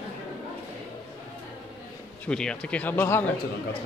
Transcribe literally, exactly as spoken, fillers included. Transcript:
Ze moeten hier echt een keer gaan behangen.